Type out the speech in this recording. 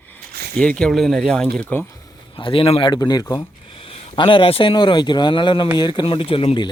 இயற்கையாக உள்ளது நிறையா வாங்கியிருக்கோம், அதையும் நம்ம ஆட் பண்ணியிருக்கோம். ஆனால் ரசாயன உரம் வைக்கிறோம், அதனால் நம்ம இயற்கைன்னு மட்டும் சொல்ல முடியல.